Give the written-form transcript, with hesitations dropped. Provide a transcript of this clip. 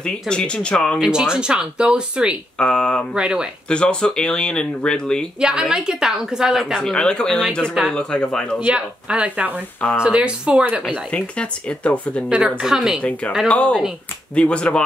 Cheech and Chong. And Cheech and Chong. Those three. Right away. There's also Alien and Ripley. Yeah, I might get that one because I like that movie. I like how Alien doesn't really look like a vinyl as well. I like that one. So there's four that we like. I think that's it though for the new ones that we can think of. I don't know any. The Wizard of